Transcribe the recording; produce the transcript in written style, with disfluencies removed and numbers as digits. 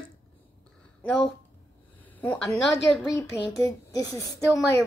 No, I'm not yet repainted. This is still my